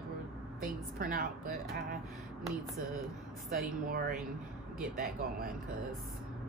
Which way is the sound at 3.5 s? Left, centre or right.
Right.